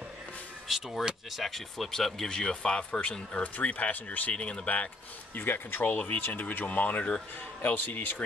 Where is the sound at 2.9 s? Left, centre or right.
Left.